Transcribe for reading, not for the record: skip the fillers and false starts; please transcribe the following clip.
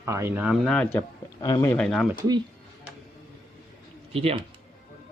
พายน้ำน่าจะไม่พายน้ำแบบทุย ที่เทียม